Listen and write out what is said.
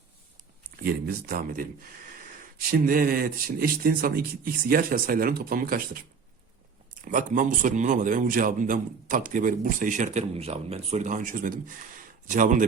Gelin biz devam edelim. Şimdi evet, şimdi eşitliğin sana x gerçel sayıların toplamı kaçtır? Bak ben bu sorunun normalde ben bu cevabını tak diye böyle Bursa'ya işaretlerim bunun cevabını. Ben soruyu daha önce çözmedim. Cevabını da